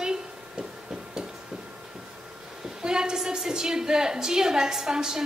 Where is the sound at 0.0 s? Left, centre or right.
Centre.